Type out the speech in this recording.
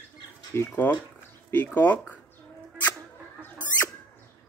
Peacock, peacock.